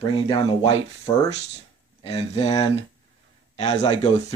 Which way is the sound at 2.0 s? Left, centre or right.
Left.